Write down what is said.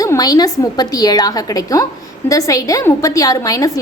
Minus 37ஆக கிடைக்கும். இந்த side 36 மைனஸில்.